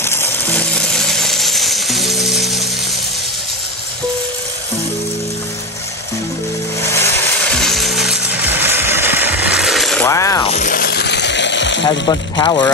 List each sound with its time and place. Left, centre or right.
0.0 s coin: centre
7.5 s music: centre
10.5 s music: left
11.8 s speech: centre